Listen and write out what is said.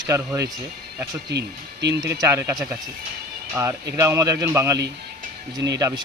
আবিষ্কার হয়েছে 103, 3 থেকে 4-এর কাছাকাছি। আর এটা আমাদের একজন বাঙালি যিনি এটা আবিষ্কার।